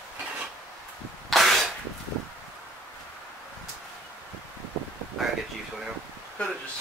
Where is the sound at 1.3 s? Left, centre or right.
Centre.